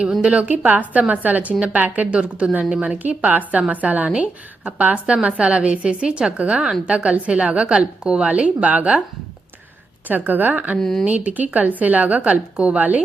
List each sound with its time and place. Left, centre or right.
0.2 s a woman's voice: right
10.1 s speech: right
10.8 s speech: centre
11.0 s speech: right